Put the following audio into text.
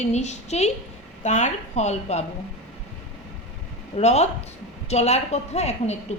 নিশ্চয়ই তার ফল পাব। রথ চলার কথা এখন একটু।